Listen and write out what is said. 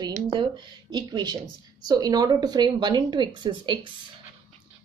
Frame the equations. So in order to frame 1 into x is x.